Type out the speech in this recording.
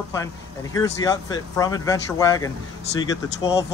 Plan. And here's the upfit from Adventure Wagon. So you get the 12